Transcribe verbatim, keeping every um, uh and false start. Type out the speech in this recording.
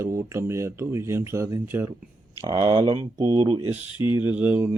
ఓట్ల మెజార్టీతో విజయం సాధించారు. Alampur SC reserve.